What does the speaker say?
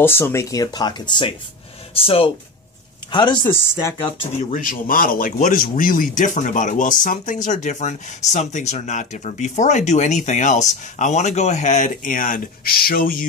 Also making it PocketSafe. So how does this stack up to the original model? Like, what is really different about it? Well, some things are different, some things are not different. Before I do anything else, I want to go ahead and show you